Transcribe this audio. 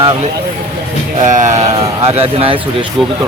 ആരാധ്യനായ സുരേഷ് ഗോപി.